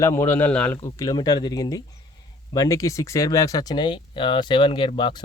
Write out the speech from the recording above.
304 కిలోమీటర్లు తిరిగింది. బండికి 6 ఎయిర్ బ్యాగ్స్ వచ్చినాయి, 7 గేర్ బాక్స్.